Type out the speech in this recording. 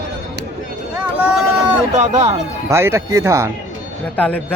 ভাই, এটা কি ধান?